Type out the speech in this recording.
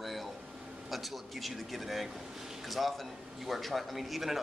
Rail until it gives you the given angle. Because often you are trying, I mean, even in